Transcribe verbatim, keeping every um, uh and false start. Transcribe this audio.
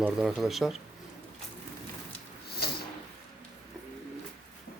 Arkadaşlar.